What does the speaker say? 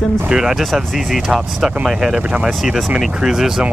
Dude, I just have ZZ Top stuck in my head every time I see this many cruisers and